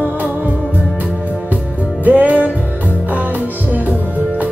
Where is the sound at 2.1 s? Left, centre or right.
Right.